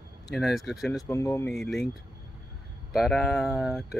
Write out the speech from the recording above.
En la descripción les pongo mi link para que